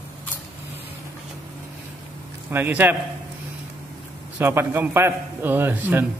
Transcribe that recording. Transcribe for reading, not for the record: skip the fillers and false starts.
Lagi, Sep. Suapan keempat. Oh, dan.